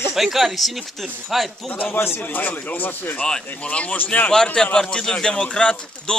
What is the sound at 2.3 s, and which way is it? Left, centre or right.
Speech, left.